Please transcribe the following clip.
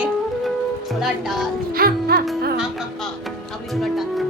ছোলার ডাল, কাবলি ছোলার ডাল।